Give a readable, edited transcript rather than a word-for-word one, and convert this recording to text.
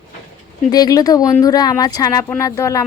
দেখলো তো বন্ধুরা, আমার ছানাপোনার দল।